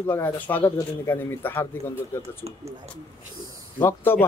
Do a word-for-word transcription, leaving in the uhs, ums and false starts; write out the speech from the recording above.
लगाएर स्वागत गरिदिनका निमित्त हार्दिक अनुरोध गर्दछु। भक्त।